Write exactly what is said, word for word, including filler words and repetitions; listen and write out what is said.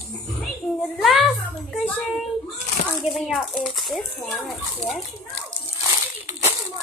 And the last squishy I'm giving out is this one right here.